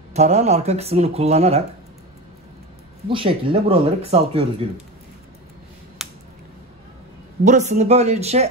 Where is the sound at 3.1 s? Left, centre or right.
Centre.